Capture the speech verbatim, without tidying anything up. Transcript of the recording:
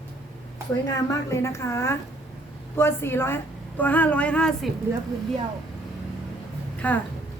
สวยงามมากเลยนะคะ ตัว สี่ร้อย ตัว ห้าร้อยห้าสิบ เหลือผืนเดียว ค่ะ